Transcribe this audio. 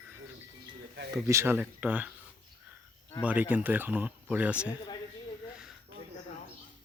তো বিশাল একটা বাড়ি কিন্তু এখনো পড়ে আছে।